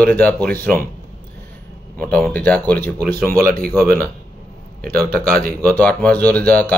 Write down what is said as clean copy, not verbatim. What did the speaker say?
ধরে যা পরিশ্রম, মোটামুটি যা করেছি, পরিশ্রম বলা ঠিক হবে না, এটা একটা কাজই। গত 8 মাস ধরে যা।